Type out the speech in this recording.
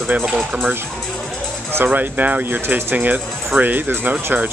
Available commercial. So right now you're tasting it free. There's no charge.